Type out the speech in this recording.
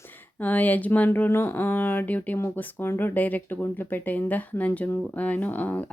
ಯಜಮಾನ್ರು ಡ್ಯೂಟಿ ಮುಗಿಸ್ಕೊಂಡು ಡೈರೆಕ್ಟ್ ಗುಂಡ್ಲುಪೇಟೆಯಿಂದ ಏನು.